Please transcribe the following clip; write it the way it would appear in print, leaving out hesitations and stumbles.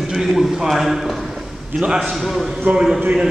Do it all the time. You're not actually growing or doing anything.